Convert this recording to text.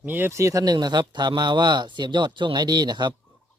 มี FC ท่านหนึ่งนะครับ ถามมาว่าเสียบยอดช่วงไหนดีนะครับ